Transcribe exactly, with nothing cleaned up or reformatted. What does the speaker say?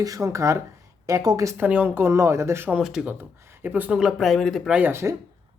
সংখ্যার একক স্থানীয় অঙ্ক নয়, তাদের সমষ্টি কত? এই প্রশ্নগুলো প্রাইমারিতে প্রায় আসে।